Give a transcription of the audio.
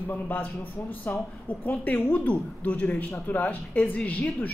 Humanos básicos, no fundo, são o conteúdo dos direitos naturais exigidos.